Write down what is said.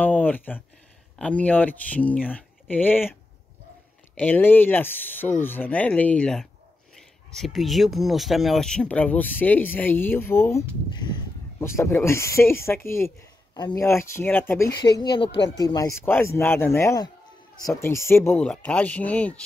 Horta, a minha hortinha. É Leila Souza, né, Leila? Você pediu para mostrar minha hortinha para vocês, aí eu vou mostrar para vocês. Só que a minha hortinha, ela tá bem feinha, não plantei mais quase nada nela. Só tem cebola, tá, gente?